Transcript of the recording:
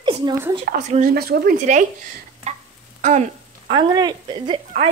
This is No Sunshine, also known as Master Whipper, and today, I